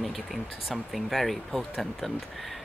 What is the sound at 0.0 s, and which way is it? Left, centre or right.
Speech, centre.